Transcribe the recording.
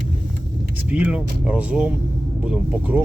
Спільно, разом будемо покроково.